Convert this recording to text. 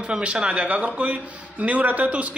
Information आ जाएगा। अगर कोई न्यू रहता है तो उसकी।